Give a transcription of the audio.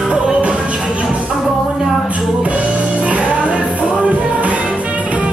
Whole bunch for you. I'm going out to California.